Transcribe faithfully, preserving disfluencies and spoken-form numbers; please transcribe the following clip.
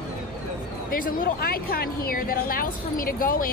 There's a little icon here that allows for me to go in.